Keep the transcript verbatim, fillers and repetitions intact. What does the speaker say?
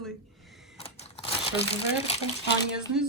Що зверху? А, ні, знизу.